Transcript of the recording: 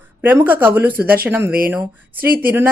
ప్రముఖ కవులు సుదర్శనం వేణు, శ్రీ.